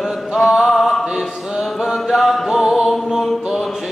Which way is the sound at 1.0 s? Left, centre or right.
Centre.